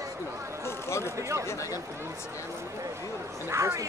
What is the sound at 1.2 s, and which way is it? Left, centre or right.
Speech, right.